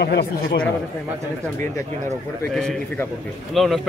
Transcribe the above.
Esperabas esta imagen, este ambiente aquí en el aeropuerto y qué significa por ti? No, no.